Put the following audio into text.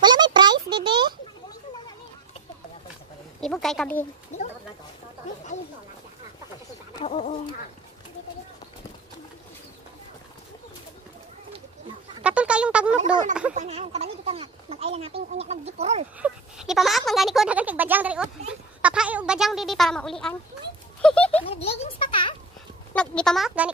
Wala may price, bebe. Ibog kay kabi. Oo. Katol kayong tagnok do. Kabali ka nga mag-island hopping unya magdipurol. Gipamaak man gani ko dagan kay bajang diri oh. Papae og bajang bibi para maulian. Nag-leggings pa ka? Nagipamaak gani.